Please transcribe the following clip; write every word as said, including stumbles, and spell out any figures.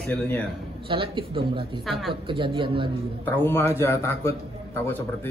Hasilnya. Selektif dong berarti, Sangat. Takut kejadian lagi gitu. Trauma aja, takut takut seperti.